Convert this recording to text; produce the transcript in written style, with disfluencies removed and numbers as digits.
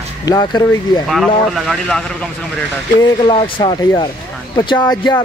लाख रुपए की है। 12 मॉडल है गाड़ी, लाख रुपए कम से कम रेट है। 1,60,000, 50,000।